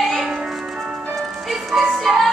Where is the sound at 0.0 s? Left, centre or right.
Centre.